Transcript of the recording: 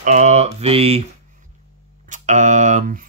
are the